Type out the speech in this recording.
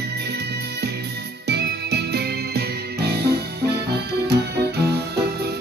(no speech)